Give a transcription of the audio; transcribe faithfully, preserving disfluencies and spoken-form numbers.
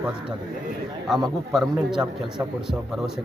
Deposit ಆಗುತ್ತೆ. ಆ ಮಗು ಪರ್ಮನೆಂಟ್ ಜಾಬ್ ಕೆಲಸ ಕೊಡಿಸೋ ಭರವಸೆ.